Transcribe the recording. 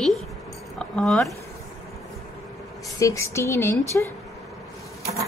और 16 इंच।